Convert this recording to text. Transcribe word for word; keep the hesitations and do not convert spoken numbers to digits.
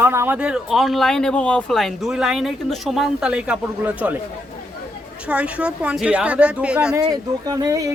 কারণ আমাদের অনলাইন এবং অফলাইন দুই লাইনে কিন্তু সমান তালে এই কাপড়গুলো চলে। ছয়শো পঞ্চাশ জি, আমাদের টাকায় পেয়ে দোকানে যাচ্ছেন। দোকানে।